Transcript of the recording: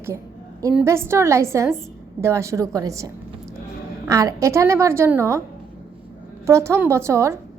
Investor licence দেওয়া শুরু করেছে। আর এটা নেবার জন্য প্রথম বছর।